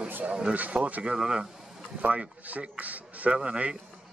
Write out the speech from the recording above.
There's four together there. 5, 6, 7, 8.